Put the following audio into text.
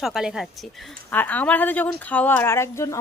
সকালে খাচ্ছি। আর আমার হাতে যখন খাওয়ার আর একজন।